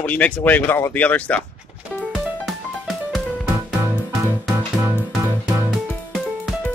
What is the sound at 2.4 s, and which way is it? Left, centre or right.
Music, centre.